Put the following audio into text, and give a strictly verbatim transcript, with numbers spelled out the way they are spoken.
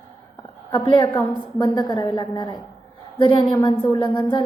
आपले अकाउंट्स बंद करावे लागणार आहेत. जर या नियमांचं उल्लंघन झालं.